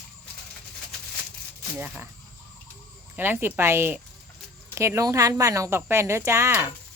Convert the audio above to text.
นี่แหละค่ะ กำลังสิไป เขตลงทานบ้านหนองตอกแป้นเด้อจ้า